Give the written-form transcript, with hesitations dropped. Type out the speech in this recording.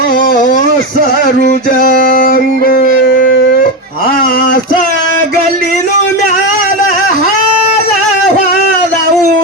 ಸರುಜಂಗೋ. ಆ ಸಗಲಿನ ಮ್ಯಾಲ ಹಾದ ಹೋದವು.